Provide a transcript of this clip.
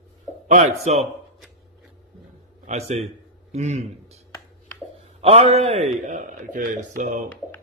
All right, so I say mm. All right. Okay, so.